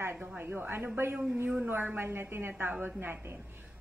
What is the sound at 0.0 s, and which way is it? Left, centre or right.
A woman's voice, right.